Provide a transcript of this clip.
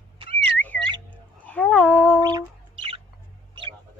Hello.